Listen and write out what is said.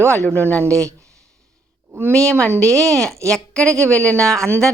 అల్లుడునండి. మేమండి ఎక్కడికి వెళ్ళినా అందరు.